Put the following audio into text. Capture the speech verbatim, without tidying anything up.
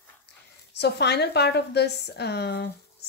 So final part of this uh,